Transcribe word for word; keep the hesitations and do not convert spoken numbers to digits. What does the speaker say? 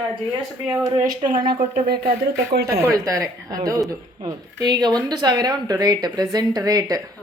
G S B ಅವರು ಎಷ್ಟು ಹಣ ಕೊಟ್ಟು ಬೇಕಾದ್ರೂ ತಕೊಳ್ತಾರೆ. ತಕೊಳ್ತಾರೆ, ಅದೌದು. ಹೌದು. ಈಗ ಒಂದು ಸಾವಿರ ಉಂಟು rate, present rate.